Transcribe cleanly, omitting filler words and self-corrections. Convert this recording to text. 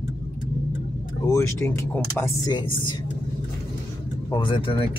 Hoje tem que ir com paciência. Vamos entrando aqui.